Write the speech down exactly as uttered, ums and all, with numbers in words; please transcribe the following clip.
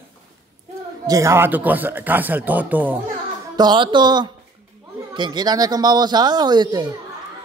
Llegaba a tu cosa, casa el Toto. Toto. ¿Quién quita andar con babosadas, oíste?